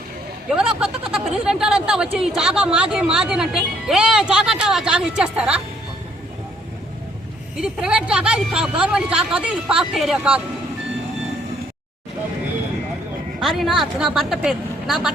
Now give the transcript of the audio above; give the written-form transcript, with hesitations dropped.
ఎవరో కొత్త కొత్త ప్రెసిడెంట్ అంతా వచ్చి ఈ జాగా మాది మాది అంటే ఏ జాగా అంటే ఆ జాగా ఇచ్చేస్తారా? ఇది ప్రైవేట్ జాగా, ఇది గవర్నమెంట్ జాగా కాదు, ఇది పార్క్ ఏరియా కాదు. మరి నా భర్త పేరు, నా భర్త.